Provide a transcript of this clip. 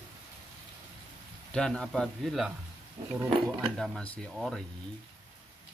Dan apabila turbo Anda masih ori,